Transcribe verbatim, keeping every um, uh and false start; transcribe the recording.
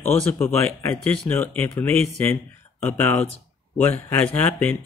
Also provide additional information about what has happened.